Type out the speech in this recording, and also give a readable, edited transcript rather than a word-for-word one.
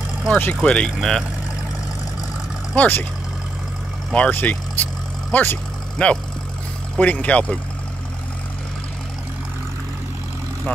Marcy, quit eating that. Marcy. Marcy. Marcy. No. Quit eating cow poop.